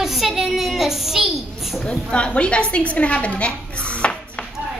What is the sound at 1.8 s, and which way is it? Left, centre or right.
A woman's voice, left.